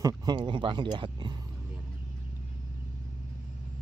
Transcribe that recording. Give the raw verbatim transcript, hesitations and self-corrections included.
บังแดด บังแดด